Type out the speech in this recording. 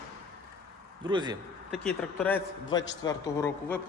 Друзі, такий тракторець 24-го року випуску.